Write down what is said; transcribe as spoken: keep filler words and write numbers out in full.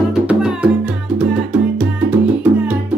(no speech)